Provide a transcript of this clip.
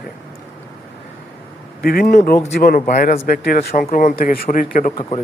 বিভিন্ন রোগ জীবাণু, ভাইরাস, ব্যাকটেরিয়ার সংক্রমণ থেকে শরীরকে রক্ষা করে।